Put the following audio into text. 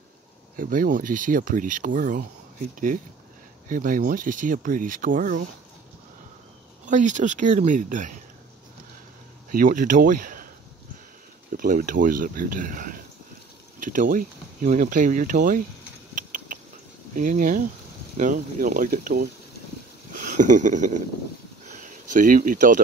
Everybody wants to see a pretty squirrel. They do. Everybody wants to see a pretty squirrel. Why are you so scared of me today? You want your toy? We play with toys up here too. Your toy? You want to play with your toy? Yeah. No, you don't like that toy? So he thought that.